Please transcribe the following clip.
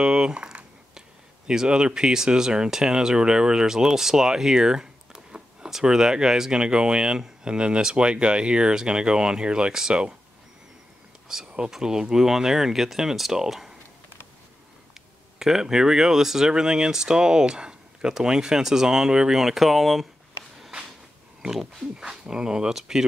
These other pieces or antennas or whatever, there's a little slot here. That's where that guy's going to go in, and then this white guy here is going to go on here like so. So I'll put a little glue on there and get them installed. Okay, here we go. This is everything installed. Got the wing fences on, whatever you want to call them. Little, I don't know, that's a pitot.